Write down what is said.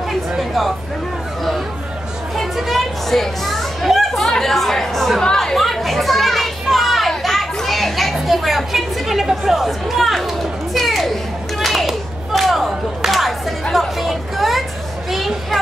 Pentagon got? Pentagon? 6. What? Not my pentagon, it's 5. That's it. Let's give her a pentagon of applause. 1, 2, 3, 4, 5. So we've got being good, being healthy.